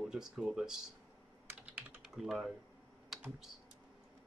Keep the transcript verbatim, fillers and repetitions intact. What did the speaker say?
We'll just call this glow. Oops.